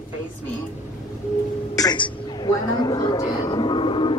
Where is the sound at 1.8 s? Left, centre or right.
Centre.